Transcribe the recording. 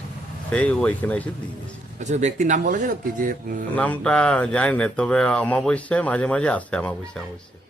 সেই ও এখানে এসে দিয়ে গেছে। আচ্ছা, ব্যক্তির নাম বলা যাবে কি যে? নামটা জানি না, তবে অমাবস্যায় মাঝে মাঝে আসে, অমাবস্যা অমাবস্যা।